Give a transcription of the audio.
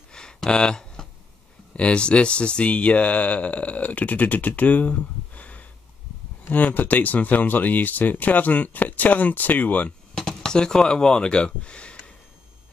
This is the put dates on films like they used to. 2002 one. So quite a while ago.